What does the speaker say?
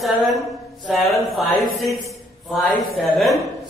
7 7 5 6 5 7।